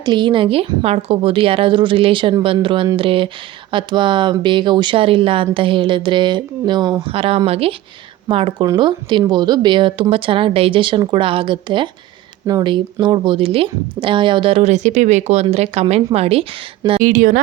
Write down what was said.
ಕ್ಲೀನಾಗಿ ಮಾಡ್ಕೋಬೋದು. ಯಾರಾದರೂ ರಿಲೇಷನ್ ಬಂದರು ಅಂದರೆ ಅಥವಾ ಬೇಗ ಹುಷಾರಿಲ್ಲ ಅಂತ ಹೇಳಿದ್ರೆ ಆರಾಮಾಗಿ ಮಾಡಿಕೊಂಡು ತಿನ್ಬೋದು. ತುಂಬ ಚೆನ್ನಾಗಿ ಡೈಜೆಷನ್ ಕೂಡ ಆಗುತ್ತೆ. ನೋಡ್ಬೋದು ಇಲ್ಲಿ. ಯಾವ್ದಾದ್ರು ರೆಸಿಪಿ ಬೇಕು ಅಂದರೆ ಕಮೆಂಟ್ ಮಾಡಿ. ವೀಡಿಯೋನ.